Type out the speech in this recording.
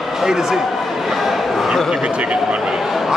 A to Z. You can take it and run with it.